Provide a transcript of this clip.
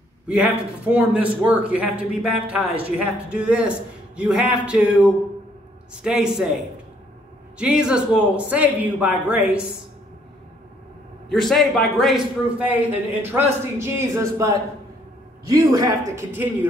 You have to perform this work. You have to be baptized. You have to do this. You have to stay saved. Jesus will save you by grace. You're saved by grace through faith and trusting Jesus, but you have to continue.